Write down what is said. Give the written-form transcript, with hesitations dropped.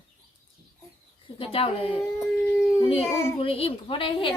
ຄືເຂົາเจ้าเลย ผู้นี้อุ้มผู้นี้อิ่มก็พอได้เห็น